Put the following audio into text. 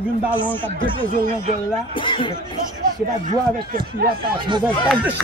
Jwenn balon an k ap depoze l nan gòl la. Se pa jwe avèk tèt li a, pas, movèz pas de.